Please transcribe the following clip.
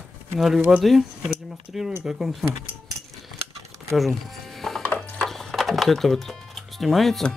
Налью воды, продемонстрирую, как он... Покажу. Вот это вот снимается.